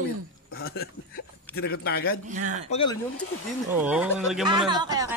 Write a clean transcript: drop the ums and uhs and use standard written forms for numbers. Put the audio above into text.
Sinagot na agad? Pag alam nyo, sagutin. Oo, lagyan mo na. Okay.